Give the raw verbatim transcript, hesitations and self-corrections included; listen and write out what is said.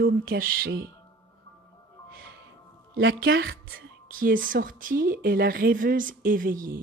Caché. La carte qui est sortie est la rêveuse éveillée.